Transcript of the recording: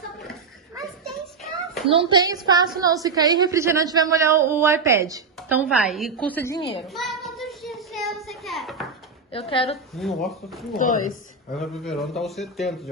Mas tem espaço. Não tem espaço, não. Se cair refrigerante, vai molhar o iPad. Então vai. E custa dinheiro. Mãe, quantos de gelo você quer? Eu quero Nossa Senhora. Dois. Aí o refrigerante tá os 70.